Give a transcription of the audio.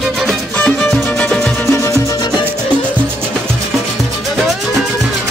(no speech)